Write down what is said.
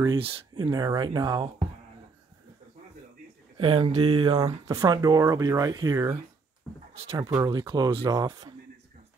In there right now. And the front door will be right here. It's temporarily closed off.